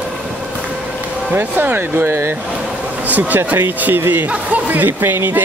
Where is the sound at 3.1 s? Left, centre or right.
Right.